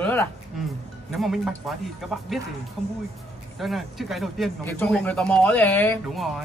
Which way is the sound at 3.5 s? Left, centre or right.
Centre.